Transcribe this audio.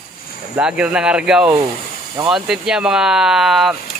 Vlogger ng Argao. Yung content niya mga